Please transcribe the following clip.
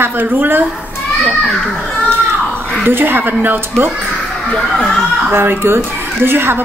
Have a ruler? Yes, I do. Do you have a notebook? Yes, I do. Very good. Do you have a